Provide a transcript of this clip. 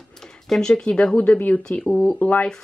Temos aqui da Huda Beauty o Life.